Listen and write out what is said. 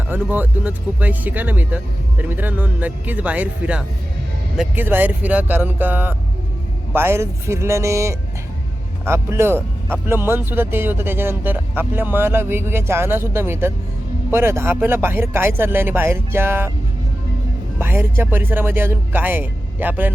अनुभवातूनच खूप काही शिकायला मिळतं. तर मित्रांनो, नक्कीच बाहेर फिरा, नक्कीच बाहेर फिरा, कारण का बाहेर फिरल्याने आपलं आपलं मनसुद्धा तेज होतं. त्याच्यानंतर आपल्या मनाला वेगवेगळ्या चालनासुद्धा मिळतात. परत आपल्याला बाहेर काय चाललं आहे आणि बाहेरच्या बाहेरच्या परिसरामध्ये अजून काय आहे ते आपल्याला.